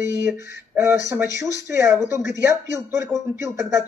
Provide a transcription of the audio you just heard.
и самочувствие. Вот он говорит, я пил, только он пил тогда.